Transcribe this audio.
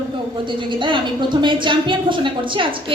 প্রতিযোগিতায় আমি প্রথমে চ্যাম্পিয়ন ঘোষণা করছি আজকে।